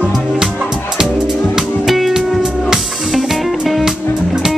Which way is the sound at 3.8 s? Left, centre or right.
Centre.